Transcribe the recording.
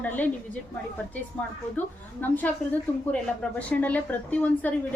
ಅಲ್ಲೇ ನೀವು ವಿಸಿಟ್ ಮಾಡಿ ಪರ್ಚೇಸ್ ಮಾಡ್ಬೋದು. ನಮ್ಮ ಶಾಪ್ ಇರೋದು ತುಮಕೂರು ಎಲ್ಲ ಬಸ್ ಸ್ಟ್ಯಾಂಡಲ್ಲೇ. ಪ್ರತಿ ಒಂದ್ಸರಿ.